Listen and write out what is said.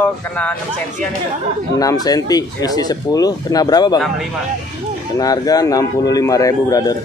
Kena 6 sentian itu. 6 cm, isi 10, kena berapa, Bang? 65. Kena harga 65.000, brother.